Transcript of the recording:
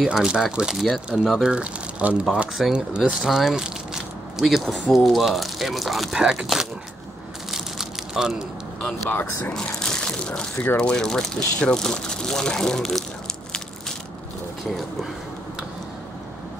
I'm back with yet another unboxing. This time, we get the full Amazon packaging unboxing. I can figure out a way to rip this shit open one-handed. I can't.